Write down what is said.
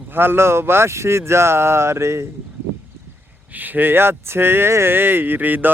ভালোবাসি যারে, সে আছে এই হৃদয়।